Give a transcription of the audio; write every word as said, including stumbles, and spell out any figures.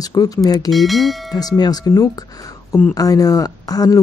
Glück mehr geben. Das ist mehr als genug, um eine Handlung.